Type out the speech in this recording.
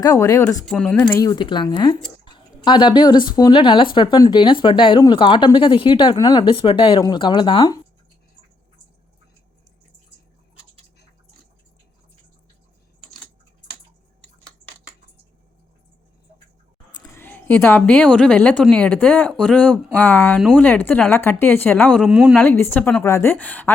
ஒரே ஒரு ஸ்பூன் வந்து நெய் ஊற்றிக்கலாங்க. அது அப்படியே ஒரு ஸ்பூனில் நல்லா ஸ்ப்ரெட் பண்ணிட்டீங்கன்னா ஸ்ப்ரெட் ஆயிரும் உங்களுக்கு. ஆட்டோமேட்டிக்காக அது ஹீட்டாக இருக்கனால அப்படியே ஸ்ப்ரெட் ஆயிரும் உங்களுக்கு. அவ்வளோதான். இதை அப்படியே ஒரு வெள்ளை துணி எடுத்து ஒரு நூலை எடுத்து நல்லா கட்டி வச்சிடலாம். ஒரு 3 நாளைக்கு டிஸ்டர்ப் பண்ணக்கூடாது.